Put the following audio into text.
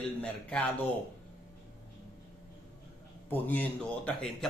El mercado, poniendo otra gente.